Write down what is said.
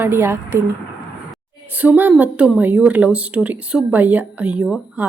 ಮಾಡಿ ಹಾಕ್ತೀನಿ. ಸುಮಾ ಮತ್ತು ಮಯೂರ್ ಲವ್ ಸ್ಟೋರಿ. ಸುಬ್ಬಯ್ಯ: ಅಯ್ಯೋ.